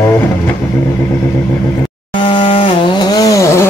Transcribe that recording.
(no speech)